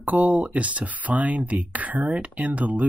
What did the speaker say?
Goal is to find the current in the loop.